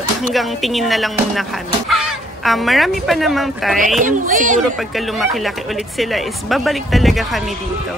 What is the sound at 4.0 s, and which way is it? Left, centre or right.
Speech, right.